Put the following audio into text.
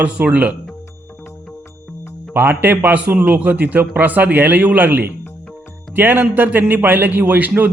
सोडलं. पहाटेपासून लोक तिथं प्रसाद घ्यायला येऊ लागले. त्यानंतर त्यांनी पाहिलं की वैष्णव.